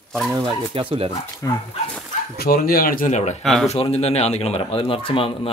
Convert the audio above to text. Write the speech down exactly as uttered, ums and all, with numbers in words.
പറഞ്ഞത് വ്യത്യാസമില്ലായിരുന്നു. Bush orange ഞാൻ കാണിച്ചതില്ല അവിടെ. ആ ബുഷ് ഓറഞ്ചിന് തന്നെ ആ നിൽക്കണം മരം. അതിൽ നിറച്ച്.